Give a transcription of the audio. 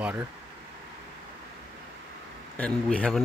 Water. And we have